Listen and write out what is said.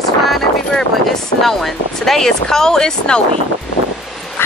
Flying everywhere, but it's snowing. Today is cold and snowy.